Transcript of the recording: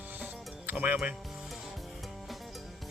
เอาไหมเอาไหม